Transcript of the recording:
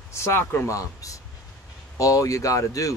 Soccer moms. All you gotta do.